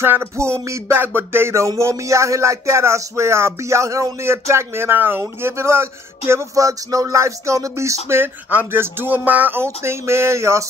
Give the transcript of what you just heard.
Trying to pull me back, but they don't want me out here like that. I swear I'll be out here on the attack, man. I don't give it up, give a fuck. No life's gonna be spent. I'm just doing my own thing, man. Y'all.